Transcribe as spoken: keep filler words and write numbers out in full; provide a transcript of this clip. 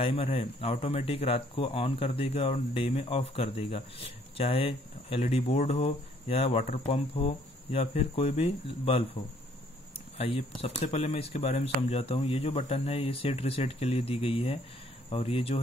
Timer है automatic रात को ऑन कर देगा और डे में ऑफ कर देगा, चाहे L E D board हो या वाटर पंप हो या फिर कोई भी बल्ब हो। आइए सबसे पहले मैं इसके बारे में समझाता हूँ। ये जो बटन है ये सेट रिसेट के लिए दी गई है और ये जो।